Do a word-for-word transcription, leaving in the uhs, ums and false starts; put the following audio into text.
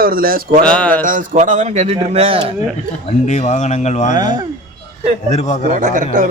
வருதுல Skoda Skoda தானே கேட்டுட்டு இருந்தேன். வண்டி வாகனங்கள் வாங்க எதிர்பார்க்குற. கரெக்டா.